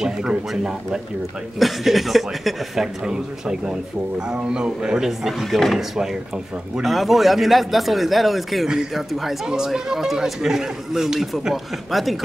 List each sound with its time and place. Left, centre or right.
0.0 s speech: centre
1.6 s speech: centre
3.0 s speech: centre